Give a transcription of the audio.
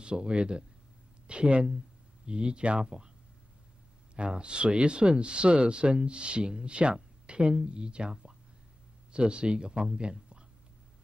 所谓的天瑜伽法啊，随顺色身形象天瑜伽法，这是一个方便法。